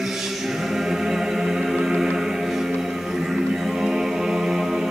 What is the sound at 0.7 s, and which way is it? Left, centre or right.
Music, centre.